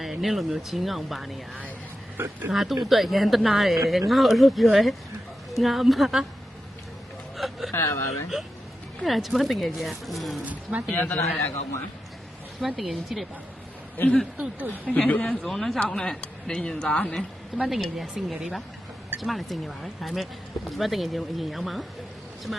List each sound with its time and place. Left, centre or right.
0.0 s speech: centre
2.1 s speech: right
2.5 s speech: centre
7.3 s a sound: centre
7.7 s speech: left
9.0 s speech: centre
10.4 s speech: right
10.9 s a man's voice: left
12.5 s speech: centre
13.9 s a man's voice: left
14.3 s speech: right
14.8 s a woman's voice: centre
15.3 s a woman's voice: centre
17.7 s speech: centre